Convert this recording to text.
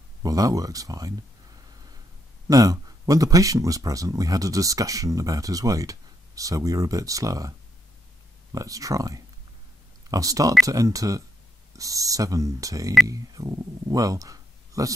Well, that works fine. Now, when the patient was present, we had a discussion about his weight, so we were a bit slower. Let's try. I'll start to enter 70. Well, let's